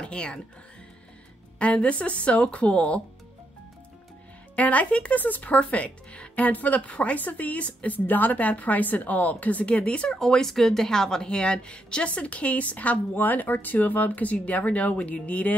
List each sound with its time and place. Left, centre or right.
0.0 s speech: left
1.6 s speech: left
4.6 s speech: left
10.0 s speech: centre; by 15.5 s left